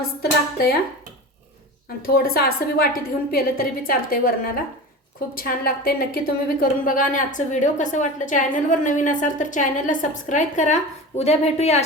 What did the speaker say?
मस्त लागतं या. आणि थोडंसं असं बी वाटीत घेऊन पेलं तरी बी चालतंय वरणाला, खूप छान लागतंय. नक्की तुम्ही बी करून बघा. आणि आजचं व्हिडिओ कसं वाटलं, चॅनलवर नवीन असाल तर चॅनलला सबस्क्राईब करा. उद्या भेटूया.